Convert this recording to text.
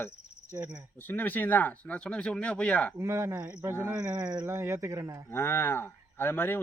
சரிண்ணே. ஒரு சின்ன விஷயம் தான். நான் சொன்ன விஷயம் உண்மையா பொய்யா? உண்மைதானே. இப்போ சொன்னது நான் எல்லாம் ஏற்றுக்கிறேண்ணே. அது மாதிரி.